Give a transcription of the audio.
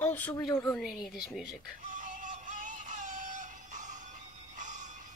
Also, we don't own any of this music.